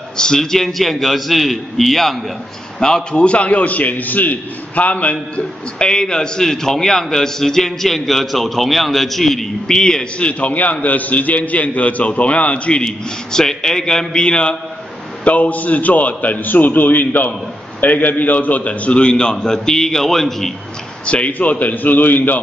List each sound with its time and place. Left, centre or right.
0.2 s a man's voice: centre
2.8 s a man's voice: centre
5.3 s a man's voice: centre
15.2 s a man's voice: left; by 20.5 s centre
21.0 s a man's voice: left